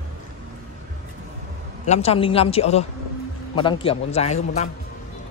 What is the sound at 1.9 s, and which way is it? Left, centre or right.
A man's voice, centre.